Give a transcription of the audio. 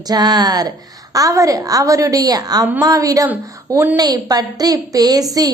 என்றார். அவர் அவருடைய அம்மாவிடம் உன்னை பற்றி பேசி.